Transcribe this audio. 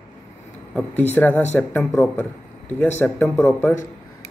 अब तीसरा था सेप्टम प्रॉपर, ठीक है। Septum proper.